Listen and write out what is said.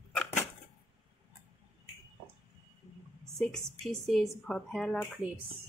6 pieces propeller clips.